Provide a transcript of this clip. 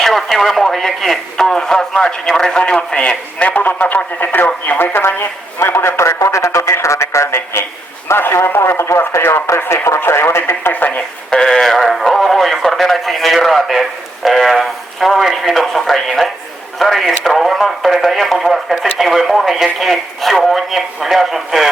Якщо ті вимоги, які тут зазначені в резолюції, не будуть на протязі 3 днів виконані, ми будемо переходити до більш радикальних дій. Наші вимоги, будь ласка, я вам при всіх вручаю, вони підписані головою Координаційної ради силових відомств України. Зареєстровано, передає, будь ласка, це ті вимоги, які сьогодні ляжуть.